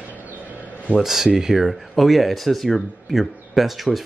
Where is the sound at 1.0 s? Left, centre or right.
Centre.